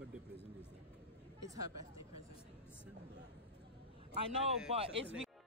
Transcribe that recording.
Birthday present is that? It's her birthday present. December. I know, but it's.